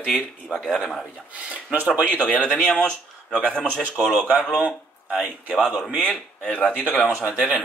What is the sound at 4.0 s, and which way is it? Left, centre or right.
Speech, right.